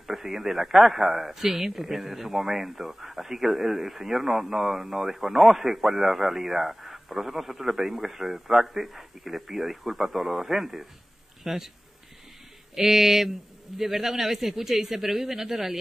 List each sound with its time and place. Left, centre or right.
0.0 s a man's voice: centre
12.7 s a man's voice: centre